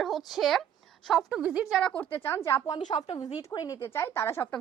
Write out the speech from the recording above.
হচ্ছে শপটা ভিজিট যারা করতে চান, যে আপু আমি শপটা ভিজিট করে নিতে চাই, তারা শপটা।